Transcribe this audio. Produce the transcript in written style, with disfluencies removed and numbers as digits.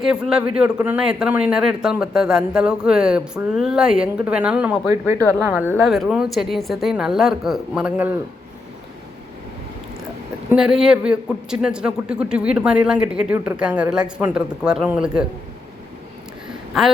ஃபுல்லாக வீடியோ எடுக்கணுன்னா எத்தனை மணி நேரம் எடுத்தாலும் பத்தாது. அந்தளவுக்கு ஃபுல்லாக எங்கிட்டு வேணாலும் நம்ம போயிட்டு போயிட்டு வரலாம். நல்லா வெறும் செடியும் சேர்த்தையும் நல்லா இருக்கும். மரங்கள் நிறைய சின்ன சின்ன குட்டி குட்டி வீடு மாதிரியெல்லாம் கட்டி கட்டி விட்ருக்காங்க ரிலாக்ஸ் பண்ணுறதுக்கு வர்றவங்களுக்கு.